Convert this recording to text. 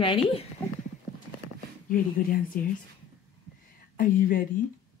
Ready? You ready to go downstairs? Are you ready?